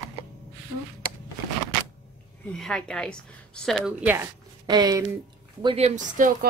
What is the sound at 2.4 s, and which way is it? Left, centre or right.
A woman's voice, centre.